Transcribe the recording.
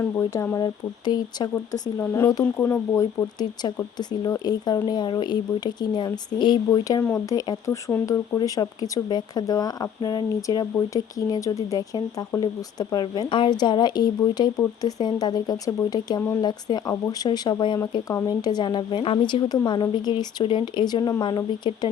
বইটা আমার আর পড়তে ইচ্ছা করতেছিল না, নতুন কোনো বই পড়তে ইচ্ছা করতেছিল, এই কারণে আরো এই বইটা কিনে আনছি। এই বইটার মধ্যে এত সুন্দর করে সবকিছু ব্যাখ্যা দেওয়া, আপনারা নিজেরা বইটা কিনে যদি দেখেন তাহলে বুঝতে পারবেন। আর যারা এই বইটাই পড়তেছেন তাদের কাছে বইটা কেমন লাগছে অবশ্যই সবাই আমাকে কমেন্টে জানাবেন। আমি যেহেতু মানবিকের স্টুডেন্ট, এই জন্য মানবিকেরটা।